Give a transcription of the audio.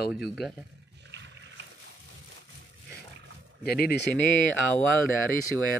Juga ya. Jadi di sini awal dari si.